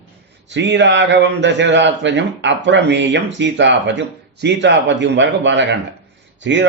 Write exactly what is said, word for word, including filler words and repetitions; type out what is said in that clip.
శ్రీరాఘవం దశరథాత్మజం అప్రమేయం సీతాపతిం, సీతాపతిం వరకు బాలకాండ. శ్రీరా.